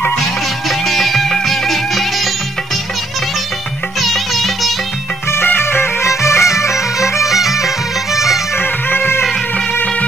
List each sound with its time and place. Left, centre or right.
0.7 s music: centre
4.0 s music: centre
5.6 s music: left
7.2 s music: centre
8.5 s music: left